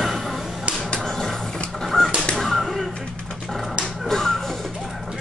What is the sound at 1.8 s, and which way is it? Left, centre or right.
Fowl, centre.